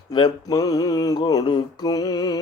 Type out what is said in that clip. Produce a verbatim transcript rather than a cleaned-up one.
வெப்பங்கொடுக்கும்.